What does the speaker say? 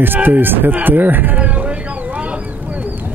Nice base hit there.